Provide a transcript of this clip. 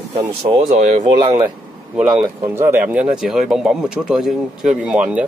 Cần số rồi vô lăng này, vô lăng này còn rất là đẹp nhé, nó chỉ hơi bóng bóng một chút thôi chứ chưa bị mòn nhé.